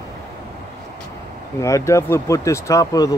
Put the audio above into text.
You know, I definitely put this top of the